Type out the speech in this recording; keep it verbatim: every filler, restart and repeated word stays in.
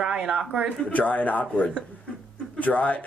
Dry and awkward. Dry and awkward. Dry.